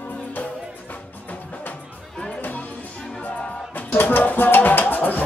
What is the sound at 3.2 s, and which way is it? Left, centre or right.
Music, left.